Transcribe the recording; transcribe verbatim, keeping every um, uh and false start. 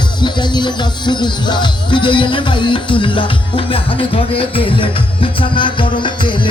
বিদায় নিলেন রাসূলুল্লাহ, ফিরে এলেন বাইতুল্লাহ। উম্মে হানি ঘরে গেলেন, বিছানা গরম পেলেন।